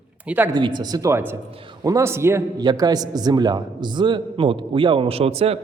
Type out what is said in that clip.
І так, дивіться, ситуація. У нас є якась земля з, ну, от уявимо, що це.